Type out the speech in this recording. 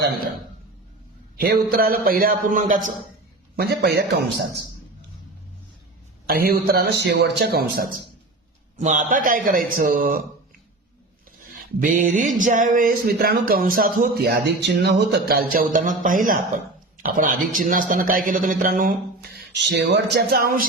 मित्रांनो, हे उत्तर आलं पहिल्या अपूर्णांकाचं, म्हणजे पहिल्या कंसाचं, आणि हे उत्तर आलं शेवटच्या कंसाचं. मग आता काय करायचं? बेरीज ज्यावेळेस मित्रांनो कंसात होती, अधिक चिन्ह होतं, कालच्या उदाहरणात पाहिलं आपण. आपण अधिक चिन्ह असताना काय केलं होतं मित्रांनो? शेवटच्याचा अंश.